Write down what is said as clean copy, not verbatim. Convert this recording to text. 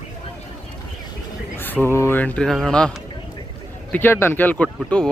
So entry ಆಗೋಣ. Ticket ನನ್ನ ಕೈಯಲ್ಲಿ ಕೊಟ್ಬಿಟ್ಟು.